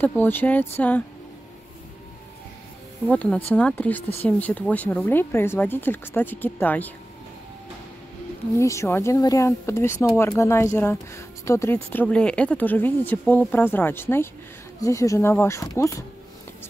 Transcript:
Это получается, вот она цена, 378 рублей. Производитель, кстати, Китай. Еще один вариант подвесного органайзера, 130 рублей. Этот уже, видите, полупрозрачный. Здесь уже на ваш вкус.